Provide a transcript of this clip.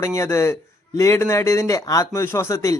തുടങ്ങിയത്. ലീഡ് നേടിയതിന്റെ ആത്മവിശ്വാസത്തിൽ.